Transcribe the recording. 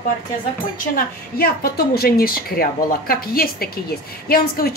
Партия закончена. Я потом уже не шкрябала. Как есть, так и есть. Я вам скажу,